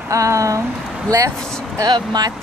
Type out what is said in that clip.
Left of my